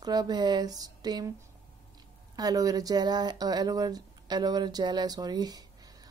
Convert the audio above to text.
Scrub है, steam aloe vera gel है, aloe vera gel है, सॉरी।